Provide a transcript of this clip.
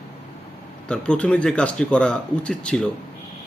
তার প্রথমে যে কাজটি করা উচিত ছিল।